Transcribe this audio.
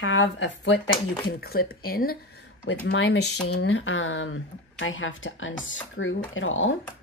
Have a foot that you can clip in. With my machine, I have to unscrew it all.